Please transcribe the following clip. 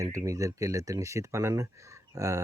तुम्ही जर केलं तर निश्चितपणानं.